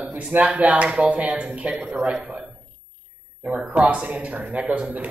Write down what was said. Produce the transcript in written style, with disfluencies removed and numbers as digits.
We snap down with both hands and kick with the right foot. Then we're crossing and turning. That goes into the